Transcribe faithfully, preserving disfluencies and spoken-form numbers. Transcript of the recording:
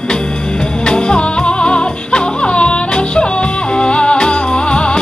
How hard, how hard I try.